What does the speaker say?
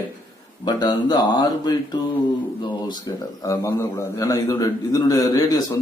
But அது வந்து r by 2 the whole square, அதை மறந்துடக்கூடாது. ஏன்னா இதனுடைய ரேடியஸ் வந்து.